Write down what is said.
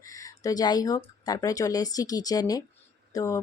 তো যাই হোক, তারপরে চলে এসেছি কিচেনে। তো।